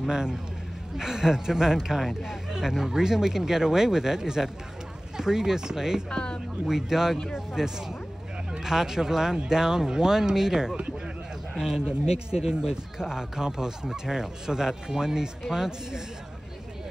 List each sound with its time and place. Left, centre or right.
0.0 s speech: centre
6.0 s speech: left
6.6 s speech: centre